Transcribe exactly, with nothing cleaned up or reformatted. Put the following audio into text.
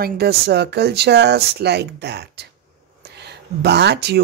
The circle just like that. But you